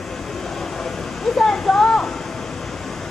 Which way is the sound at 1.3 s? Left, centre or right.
Centre.